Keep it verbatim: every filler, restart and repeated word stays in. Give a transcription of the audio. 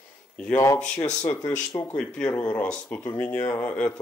Я вообще с этой штукой первый раз. Тут у меня это.